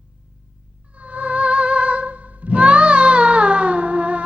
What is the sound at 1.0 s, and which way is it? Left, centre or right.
Music, right.